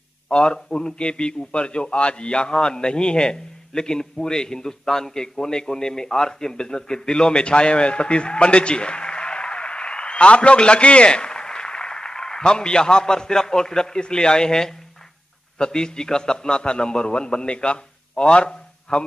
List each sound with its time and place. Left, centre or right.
0.3 s a man's voice: centre